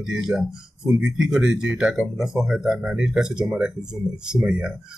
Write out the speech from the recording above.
দিয়ে যান। ফুল বিক্রি করে যে টাকা মুনাফা হয় তা নানির কাছে জমা রাখে সুমাইয়া।